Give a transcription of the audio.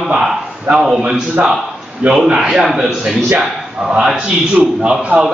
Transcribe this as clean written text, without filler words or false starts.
法，让我们知道有哪样的成像啊，把它记住，然后套。